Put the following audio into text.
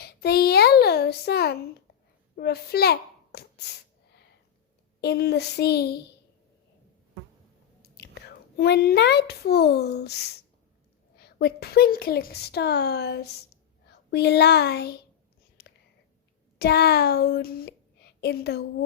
The yellow sun reflects in the sea. When night falls with twinkling stars, we lie down in the